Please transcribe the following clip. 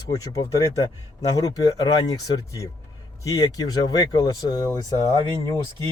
Хочу повторити, на групі ранніх сортів. Ті, які вже виколосилися, Авеню,